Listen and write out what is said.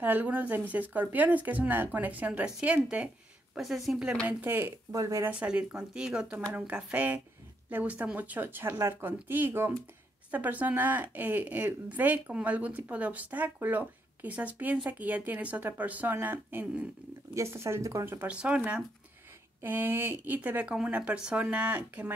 Para algunos de mis escorpiones, que es una conexión reciente, pues es simplemente volver a salir contigo, tomar un café. Le gusta mucho charlar contigo. Esta persona ve como algún tipo de obstáculo. Quizás piensa que ya tienes otra persona, ya estás saliendo con otra persona. Y te ve como una persona que